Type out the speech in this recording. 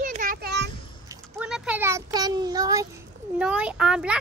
Bune pedenten noi.